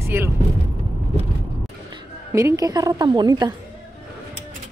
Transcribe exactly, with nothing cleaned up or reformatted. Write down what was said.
Cielo. Miren qué jarra tan bonita.